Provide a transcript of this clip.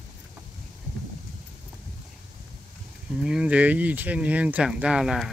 明哲一天天长大了。